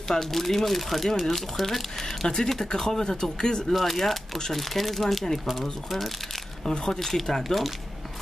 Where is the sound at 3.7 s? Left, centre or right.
Centre.